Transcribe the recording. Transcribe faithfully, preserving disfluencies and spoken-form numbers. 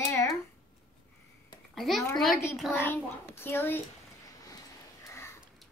There. I just Now we're gonna be playing Keely.